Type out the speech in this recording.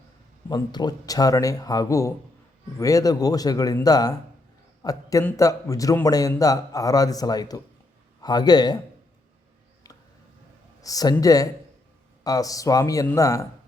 ಮಂತ್ರೋಚ್ಚಾರಣೆ ಹಾಗೂ ವೇದಘೋಷಗಳಿಂದ ಅತ್ಯಂತ ವಿಜೃಂಭಣೆಯಿಂದ ಆರಾಧಿಸಲಾಯಿತು. ಹಾಗೆ ಸಂಜೆ ಆ ಸ್ವಾಮಿಯನ್ನು.